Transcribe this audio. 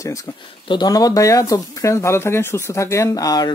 Change করেন। তো ধন্যবাদ ভাইয়া। তো ফ্রেন্ডস, ভালো থাকেন, সুস্থ থাকেন, আর।